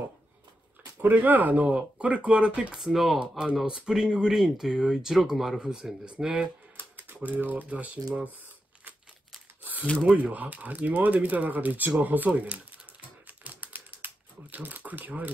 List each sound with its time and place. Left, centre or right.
1.0 s speech: right; by 2.8 s centre
2.8 s speech: centre
3.2 s speech: right
7.2 s speech: right
9.6 s a sound: right
10.1 s speech: right
13.3 s typewriter: right